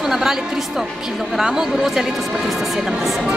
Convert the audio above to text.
Smo nabrali 300 kilogramov grozdja, letos pa 370.